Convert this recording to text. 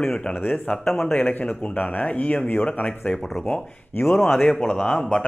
Unit ஆனது சட்டமன்ற எலெக்ஷனுக்கு உண்டான EMVயோட கனெக்ட் செய்யப்பட்டிருக்கும். இவரும் அதே போல தான் பட்டன்.